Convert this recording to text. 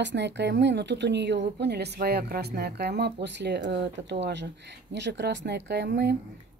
Красные каймы, но тут у нее, вы поняли, своя красная кайма после татуажа. Ниже красной каймы.